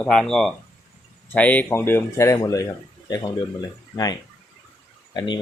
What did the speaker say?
ะพานก็ ใช้ของเดิมใช้ได้หมดเลยครับ ใช้ของเดิมหมดเลยง่าย อันนี้